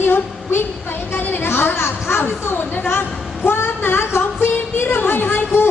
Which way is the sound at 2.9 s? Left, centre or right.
Left.